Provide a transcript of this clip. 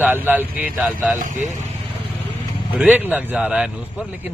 डाल डाल के ब्रेक लग जा रहा है न्यूज पर, लेकिन।